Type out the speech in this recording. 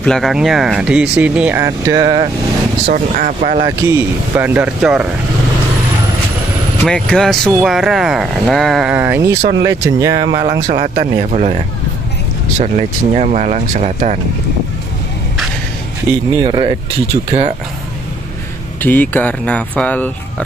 Belakangnya di sini ada sound apa lagi? Bandar Cor Megaswara. Nah, ini sound legendnya Malang Selatan ya, bolo ya. Sound legendnya Malang Selatan. Ini ready juga di Karnaval.